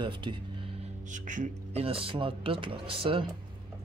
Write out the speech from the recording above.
Have to screw in a slight bit like so.